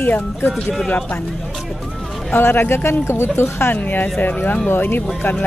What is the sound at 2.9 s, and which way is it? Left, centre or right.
Speech, left.